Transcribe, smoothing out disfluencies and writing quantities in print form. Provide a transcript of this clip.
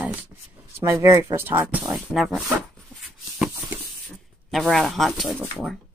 It's my very first hot toy. Never had a hot toy before.